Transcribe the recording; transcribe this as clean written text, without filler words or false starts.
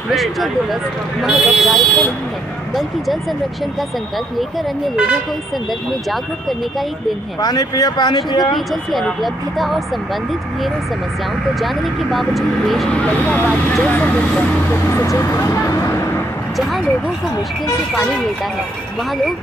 विश्व जल दिवस महज औपचारिकता नहीं है, बल्कि जल संरक्षण का संकल्प लेकर अन्य लोगों को इस संदर्भ में जागरूक करने का एक दिन है। पानी पिया, पानी पिया। शुद्ध पेयजल की अनुपलब्धता और संबंधित ढेरों समस्याओं को जानने के बावजूद देश की बड़ी आबादी जल संरक्षण के प्रति सचेत नहीं है। जहां लोगों को मुश्किल से पानी मिलता है, वहां लोग।